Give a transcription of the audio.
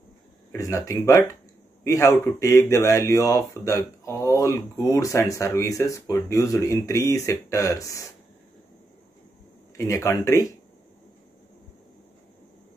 It is nothing but we have to take the value of the all goods and services produced in three sectors in a country.